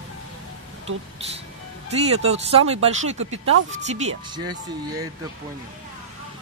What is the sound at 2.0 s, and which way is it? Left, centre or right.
Speech, centre.